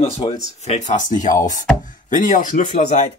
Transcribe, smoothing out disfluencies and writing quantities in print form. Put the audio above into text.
Das Holz fällt fast nicht auf. Wenn ihr Schnüffler seid,